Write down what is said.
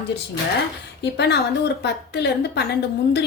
காஞ்சிருச்சுங்க. இப்போ நான் வந்து ஒரு 10லேருந்து 12 முந்திரி.